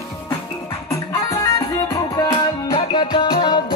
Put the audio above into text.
Alhaji Bukar Dakata.